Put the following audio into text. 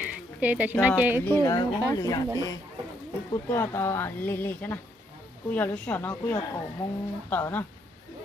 Chị tại sao nó chị cô lì lì chị cô tua tao lì lì cho nè, cô giờ lúc sau nó cô giờ cổ mông tờ nè.